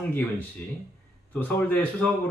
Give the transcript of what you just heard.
성기훈 씨, 또 서울대 수석으로.